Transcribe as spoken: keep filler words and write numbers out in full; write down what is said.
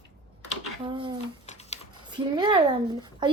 Ha. Filmi nereden biliyor? Hayır.